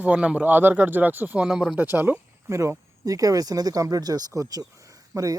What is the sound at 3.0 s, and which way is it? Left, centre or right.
Speech, right.